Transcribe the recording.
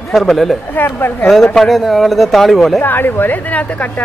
Herbal അല്ലേ? Herbal, അതായത് പഴയ കാലത്തെ താളി പോലെ. താളി പോലെ. ഇതിനകത്ത്.